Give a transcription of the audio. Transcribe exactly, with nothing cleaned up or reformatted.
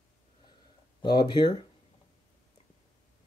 knob here.